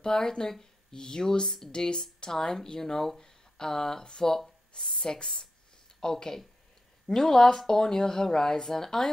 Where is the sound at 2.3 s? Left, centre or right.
Centre.